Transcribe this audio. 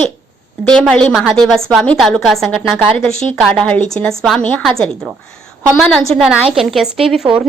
ದೇಮಳ್ಳಿ ಮಹಾದೇವಸ್ವಾಮಿ, ತಾಲೂಕಾ ಸಂಘಟನಾ ಕಾರ್ಯದರ್ಶಿ ಕಾಡಹಳ್ಳಿ ಚಿನ್ನಸ್ವಾಮಿ ಹಾಜರಿದ್ದರು. ಹೊಮ್ಮ ನಂಜುಂಡ ನಾಯಕ್, NKS TV 4.